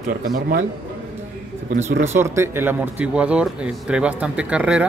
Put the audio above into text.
Tuerca normal, se pone su resorte, el amortiguador trae bastante carrera.